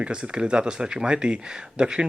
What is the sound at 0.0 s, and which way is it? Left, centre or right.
Speech, right.